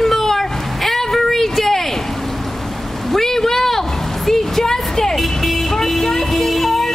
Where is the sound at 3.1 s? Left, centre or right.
Centre.